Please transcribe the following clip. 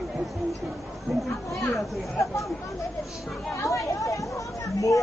唔會。